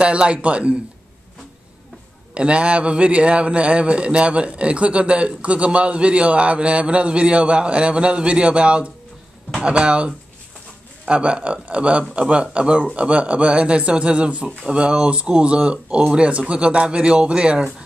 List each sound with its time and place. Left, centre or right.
0.0 s a man's voice: right
2.3 s a man's voice: right
16.0 s speech: centre
16.3 s a man's voice: right